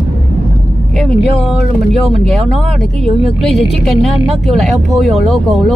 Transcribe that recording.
Cái mình vô mình ghẹo nó thì cái dụ như Crazy Chicken á, nó kêu là El Pollo Loco.